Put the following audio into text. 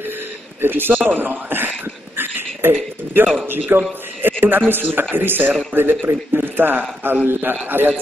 ci sono, è biologico, è una misura che riserva delle premialità alle aziende.